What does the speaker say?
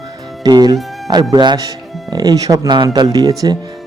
তেল আর ব্রাশ এই সব নানান তাল দিয়েছে।